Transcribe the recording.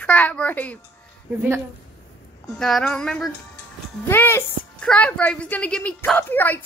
Crab Rave. Your video? No, I don't remember. This Crab Rave is gonna give me copyright.